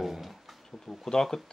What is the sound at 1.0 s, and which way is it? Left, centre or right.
Speech, centre.